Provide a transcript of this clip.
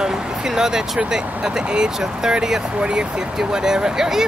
If you know that you're at the age of 30 or 40 or 50 or whatever, or